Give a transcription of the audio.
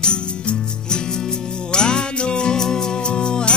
Oh, I know.